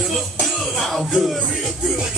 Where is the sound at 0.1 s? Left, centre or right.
Centre.